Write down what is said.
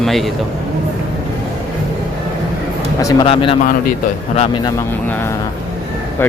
May ito. Kasi marami namang ano dito eh. Marami namang mga.